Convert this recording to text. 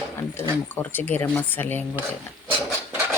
എന്നിട്ട് നമുക്ക് കുറച്ച് ഗരം മസാലയും കൂടി ഇടാം.